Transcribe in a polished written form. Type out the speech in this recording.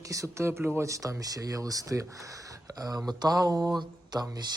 Якийсь утеплювач, там ще є листи металу, там ще.